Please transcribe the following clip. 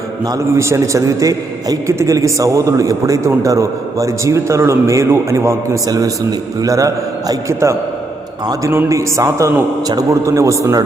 నాలుగు విషయాన్ని చదివితే ఐక్యత కలిగి సహోదరులు ఎప్పుడైతే ఉంటారో వారి జీవితాలలో మేలు అని వాక్యం సెలవిస్తుంది. ప్రియులారా, ఐక్యత ఆది నుండి సాతాను చెడగొడుతూనే వస్తున్నాడు.